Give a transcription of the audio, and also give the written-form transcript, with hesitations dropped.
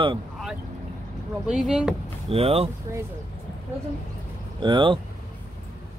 Relieving. Yeah. It's crazy. Yeah.